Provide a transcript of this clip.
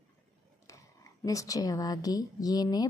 ನಿಶ್ಚಯವಾಗಿ ಏನೇ.